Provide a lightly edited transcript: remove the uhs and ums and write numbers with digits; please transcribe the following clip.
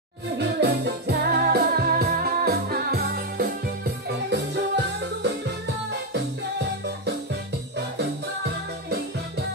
He left it down. And try to be love again, but if I.